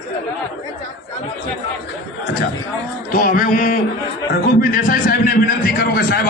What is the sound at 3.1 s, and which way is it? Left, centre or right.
A man's voice, left.